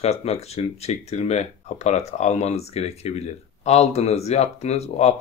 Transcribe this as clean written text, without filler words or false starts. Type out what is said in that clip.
Çıkartmak için çektirme aparatı almanız gerekebilir. Aldınız, yaptınız, o